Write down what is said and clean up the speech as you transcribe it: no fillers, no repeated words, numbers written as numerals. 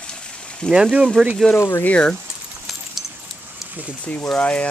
Yeah, I'm doing pretty good over here. You can see where I am.